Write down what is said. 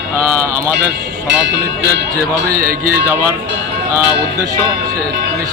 আমাদের সনাতনীদের যেভাবে এগিয়ে যাওয়ার উদ্দেশ্য সে।